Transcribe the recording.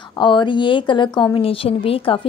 और ये colour combination भी काफ़ी।